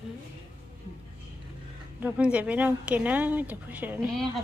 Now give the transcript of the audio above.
Rồi phân giải với nó kia nó chụp cái sự này.